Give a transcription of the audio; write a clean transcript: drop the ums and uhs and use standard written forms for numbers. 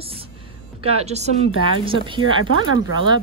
Got just some bags up here. I brought an umbrella.